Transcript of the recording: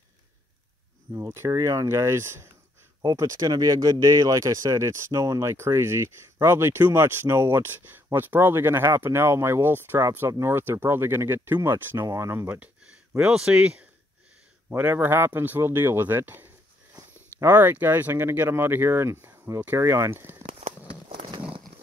And we'll carry on, guys. Hope it's going to be a good day. Like I said, it's snowing like crazy. Probably too much snow. What's probably going to happen now, my wolf traps up north, they're probably going to get too much snow on them, but we'll see. Whatever happens, we'll deal with it. All right, guys, I'm going to get them out of here and we'll carry on.